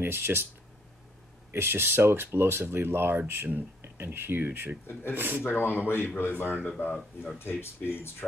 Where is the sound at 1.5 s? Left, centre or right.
Right.